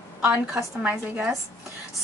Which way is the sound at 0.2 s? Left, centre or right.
Centre.